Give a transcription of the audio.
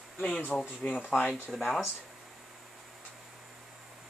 Mains voltage being applied to the ballast.